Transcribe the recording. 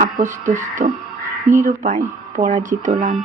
আপসদস্ত, নিরুপায়, পরাজিত, লাঞ্ছিত।